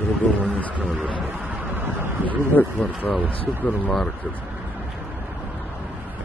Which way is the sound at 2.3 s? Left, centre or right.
Left.